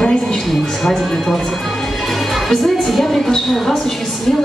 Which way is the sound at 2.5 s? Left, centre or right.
Centre.